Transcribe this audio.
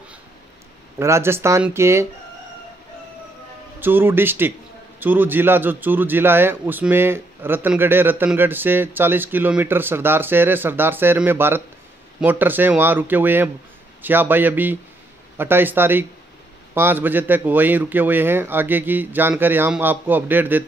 राजस्थान के चूरू डिस्ट्रिक्ट, चूरू जिला, जो चूरू जिला है उसमें रतनगढ़ है। रतनगढ़ से 40 किलोमीटर सरदार शहर है। सरदार शहर में भारत मोटर्स है, वहाँ रुके हुए हैं शिहाब भाई। अभी 28 तारीख 5 बजे तक वहीं रुके हुए हैं। आगे की जानकारी हम आपको अपडेट देते।